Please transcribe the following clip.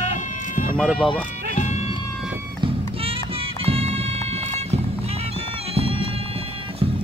हमारे बाबा।